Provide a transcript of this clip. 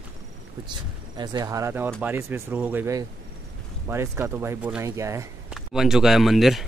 कुछ ऐसे हालात हैं। और बारिश भी शुरू हो गई भाई, बारिश का तो भाई बोलना ही क्या है। बन चुका है मंदिर।